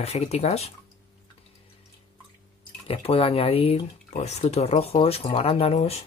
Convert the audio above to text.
Energéticas. Les puedo añadir pues frutos rojos como arándanos.